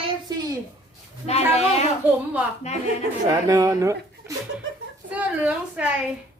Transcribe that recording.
FC ได้แล้ว ของผมบ่ ได้แล้วนะคะ เนอะเนอะ เสื้อเหลืองใส่